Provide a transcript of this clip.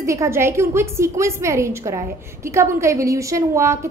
देखा जाए कि उनको एक सीक्वेंस में अरेंज करा है कि कब उनका एवोल्यूशन हुआ,